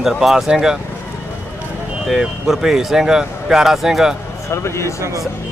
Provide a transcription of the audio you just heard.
اندرپال سنگھ تے گربھیج سنگھ، پیارا سنگھ، سربجیت سنگھ۔